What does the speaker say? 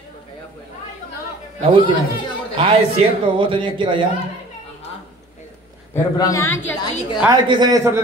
La última. Ah, es cierto, vos tenías que ir allá. Pero, ah, es que se desordenó.